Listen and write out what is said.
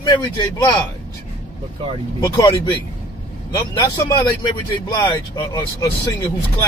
Mary J. Blige. But Cardi B. But Cardi B. Not somebody like Mary J. Blige, a singer who's classic.